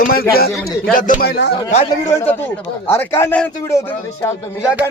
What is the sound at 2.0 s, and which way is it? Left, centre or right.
A man's voice, centre.